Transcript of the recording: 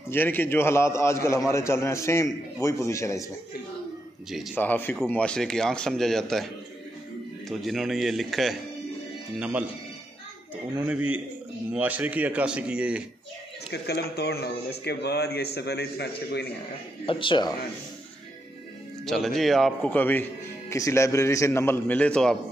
यानी कि जो हालात आजकल हमारे चल रहे हैं, सेम वही पोजीशन है इसमें। जी। सहाफ़ी को मुआशरे की आंख समझा जाता है, तो जिन्होंने ये लिखा है नमल, तो उन्होंने भी मुआशरे की अक्कासी की है ये। इसका कलम तोड़ ना बोला, इसके बाद या इससे पहले इतना अच्छा कोई नहीं आया। अच्छा, चलें जी, आपको कभी किसी लाइब्रेरी से नमल मिले तो आप।